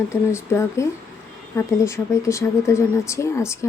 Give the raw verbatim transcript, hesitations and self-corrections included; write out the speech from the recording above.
তনুজ ব্লগে আপনাদের সবাইকে স্বাগত জানাচ্ছি। আজকে।